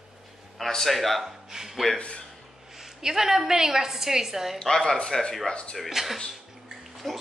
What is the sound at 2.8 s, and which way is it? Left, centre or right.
A woman's voice, centre.